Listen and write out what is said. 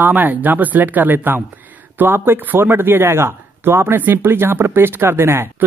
नाम है जहाँ पर सिलेक्ट कर लेता हूँ। तो आपको एक फॉर्मेट दिया जाएगा, तो आपने सिंपली जहां पर पेस्ट कर देना है। तो।